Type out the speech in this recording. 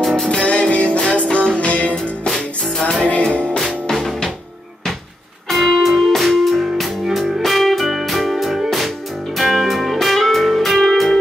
Baby, there's no need to be excited.